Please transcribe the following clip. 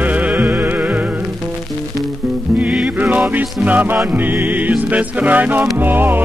I plovi s nama niz beskrajno more.